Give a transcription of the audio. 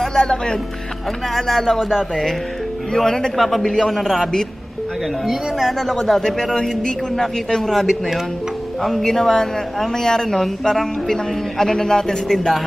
Naalala ko yun. Ang naalala ko dati, yung ano, nagpapabili ako ng rabbit. Ah, ganun. Yun yung naalala ko dati, pero hindi ko nakita yung rabbit na yun. Ang nangyari nun, parang pinang ano na natin sa tindahan.